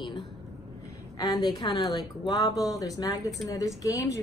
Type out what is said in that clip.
And they kind of like wobble. There's magnets in there. There's games you